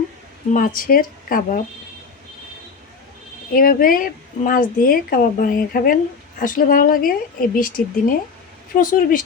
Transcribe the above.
মাছের কাবাব। এভাবে মাছ দিয়ে কাবাব বানিয়ে খাবেন, আসলে ভালো লাগে। এই বৃষ্টির দিনে প্রচুর বৃষ্টি।